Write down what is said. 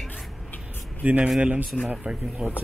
Di namin alam saan nakapark yung kotse.